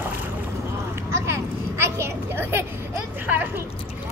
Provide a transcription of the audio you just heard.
Okay, I can't do it. It's hard.